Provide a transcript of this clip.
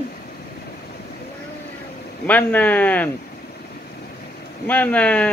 Mannan. Mannan.